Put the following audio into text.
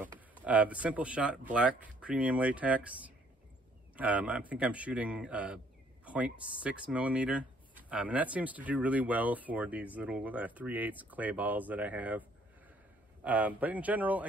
The SimpleShot Black Premium Latex. I think I'm shooting 0.6 millimeter, and that seems to do really well for these little 3/8 clay balls that I have. But in general,